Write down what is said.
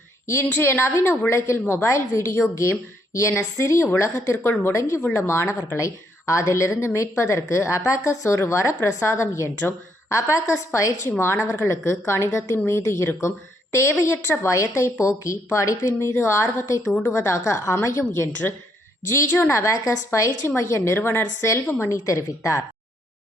இன்றைய நவீன உலகில் mobile, video game என சிறிய உலகத்திற்குள் முடங்கியுள்ள மாணவர்களை அதிலிருந்து மீட்பதற்கு அபாக்கஸ் ஒரு வரப்பிரசாதம் என்றும், அபாக்கஸ் பயிற்சி மாணவர்களுக்கு கணிதத்தின் மீது இருக்கும் தேவையற்ற பயத்தை போக்கி படிப்பின் மீது ஆர்வத்தை தூண்டுவதாக அமையும் என்று ஜிஜோன் அபாக்கஸ் பயிற்சி மைய நிறுவனர் செல்வமணி தெரிவித்தார்.